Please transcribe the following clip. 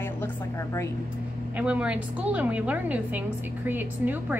It looks like our brain. And when we're in school and we learn new things, it creates new brain.